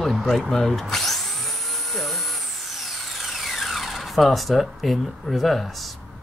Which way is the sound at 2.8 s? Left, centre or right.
Centre.